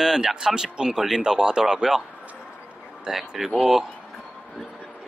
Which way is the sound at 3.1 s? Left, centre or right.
Centre.